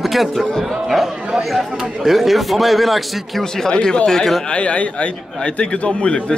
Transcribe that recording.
Bekend. Even voor mij winactie, QC gaat ook even tekenen. Hij tekent wel moeilijk, dus.